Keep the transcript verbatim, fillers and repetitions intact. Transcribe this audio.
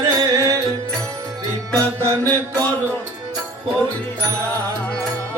কৃপাদান করো পরিত্রাণ।